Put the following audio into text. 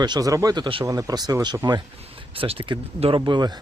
Що зробити, то що вони просили, щоб ми все ж таки доробили.